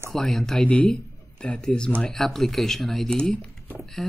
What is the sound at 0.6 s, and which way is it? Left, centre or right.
Speech, left.